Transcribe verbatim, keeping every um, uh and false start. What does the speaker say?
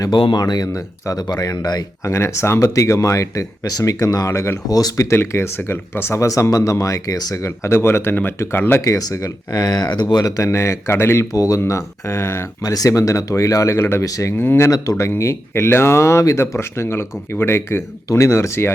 അനുഭവമാണ് എന്ന് ഉസ്താദ് പറയണ്ടായി. അങ്ങനെ സാമ്പത്തികമായിട്ട് വിഷമിക്കുന്ന ആളുകൾ, ഹോസ്പിറ്റൽ കേസുകൾ, പ്രസവ സംബന്ധമായ കേസുകൾ, അതുപോലെ തന്നെ മറ്റു കള്ളക്കേസുകൾ, അതുപോലെ തന്നെ കടലിൽ പോകുന്ന മത്സ്യബന്ധന തൊഴിലാളികളുടെ വിഷയം, ഇങ്ങനെ തുടങ്ങി എല്ലാവിധ പ്രശ്നങ്ങൾക്കും ഇവിടേക്ക് തുണി നേർച്ചയായി.